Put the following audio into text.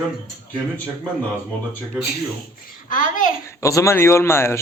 Kendini çekmen lazım. Orada çekebiliyor. Abi. O zaman iyi olmuyor.